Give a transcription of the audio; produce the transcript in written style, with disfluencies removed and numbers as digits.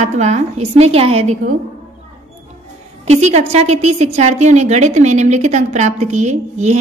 सातवां, इसमें क्या है देखो, किसी कक्षा के 30 शिक्षार्थियों ने गणित में निम्नलिखित अंक प्राप्त किए, ये।